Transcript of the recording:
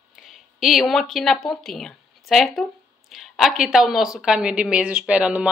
E um aqui na pontinha, certo? Aqui tá o nosso caminho de mesa esperando.